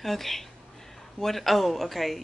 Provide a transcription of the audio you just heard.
Okay. What? Oh, okay.